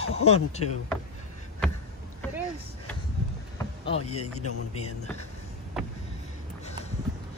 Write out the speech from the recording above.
On to. It is. Oh yeah, you don't want to be in there.